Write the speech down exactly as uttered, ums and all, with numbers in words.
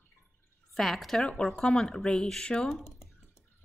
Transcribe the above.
factor or common ratio.